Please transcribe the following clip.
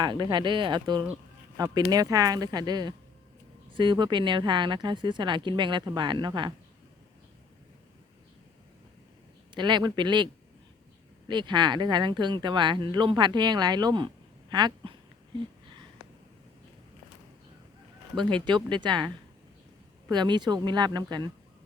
ากเด้อค่ะเด้อเอาตัวเอาเป็นแนวทางเด้อค่ะเด้อ ซื้อเพื่อเป็นแนวทางนะคะ ซื้อสลากกินแบ่งรัฐบาลเนาะค่ะ แต่แรกมันเป็นเลข หาเด้อค่ะทั้งเทิงแต่ว่าลมพัดแห้งหลายลมหัก เบิ่งให้จบเด้อจ้า เพื่อมีโชคมีลาภนำกัน